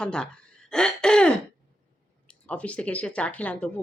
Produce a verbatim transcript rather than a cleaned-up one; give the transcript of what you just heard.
সন্ধ্যা। Office থেকে এসে চা খেলাম, তবু।